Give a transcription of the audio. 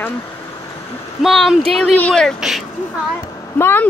Mom daily work. Mom.